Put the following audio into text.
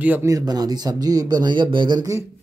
जी अपनी बना दी सब्जी बनाई है बैगन की।